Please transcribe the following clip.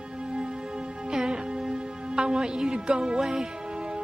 And I want you to go away.